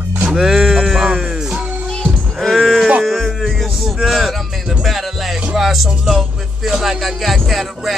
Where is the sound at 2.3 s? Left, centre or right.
Centre.